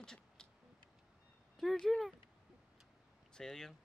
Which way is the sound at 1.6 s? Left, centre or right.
Centre.